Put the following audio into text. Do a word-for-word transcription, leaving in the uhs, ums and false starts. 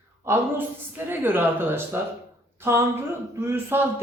Agnostislere göre arkadaşlar, Tanrı duyusal